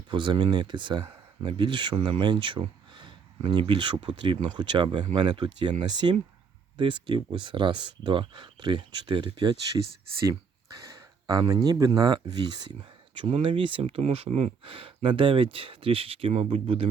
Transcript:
Замінити це на більшу, на меншу. Мені більшу потрібно хоча б. У мене тут є на 7 дисків. Ось раз, два, три, чотири, п'ять, шість, сім. А мені би на 8. Чому на 8? Тому що, ну, на 9 трішечки, мабуть, буде.